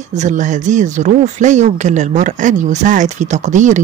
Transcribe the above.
ظل هذه الظروف لا يمكن للمرء أن يساعد في تقديري.